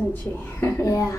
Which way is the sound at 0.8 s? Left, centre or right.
Left.